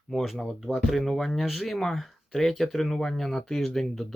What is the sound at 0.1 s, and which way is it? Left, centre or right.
Speech, centre.